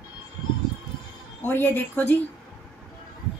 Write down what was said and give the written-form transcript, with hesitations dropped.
और ये देखो जी।